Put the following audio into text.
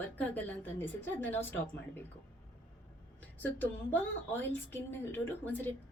Work ಆಗಲ್ಲ ಅಂತ ಅನ್ನಿಸಿದ್ರೆ ಅದನ್ನ ನಾವು ಸ್ಟಾಪ್ ಮಾಡಬೇಕು. ಸೊ ತುಂಬ ಆಯಿಲ್ ಸ್ಕಿನ್ ಇರೋರು ಒಂದ್ಸರಿ.